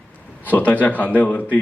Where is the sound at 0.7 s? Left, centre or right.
Left.